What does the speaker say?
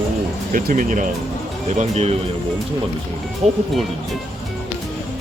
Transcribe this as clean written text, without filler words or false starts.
배트맨이랑 에반게리온이랑 뭐 엄청 많네. 저런 거. 파워퍼프걸도 있네.